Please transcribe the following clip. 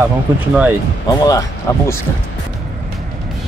Vamos continuar aí. Vamos lá, a busca.